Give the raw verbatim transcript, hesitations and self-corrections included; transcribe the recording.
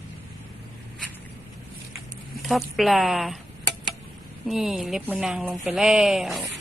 ทอดปลา นี่เล็บมือนางลงไปแล้ว